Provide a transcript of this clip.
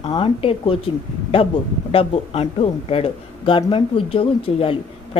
అంటే కోచింగ్, డబ్బు డబ్బు అంటూ ఉంటాడు. గవర్నమెంట్ ఉద్యోగం చేయాలి.